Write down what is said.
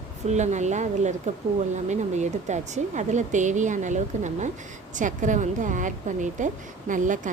ஃபுல்லாக நல்லா அதில் இருக்க பூ எல்லாமே நம்ம எடுத்தாச்சு. அதில் தேவையான அளவுக்கு நம்ம சர்க்கரை வந்து ஆட் பண்ணிவிட்டு நல்லா.